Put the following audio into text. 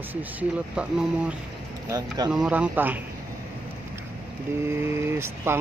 Posisi letak nomor rangka di stang.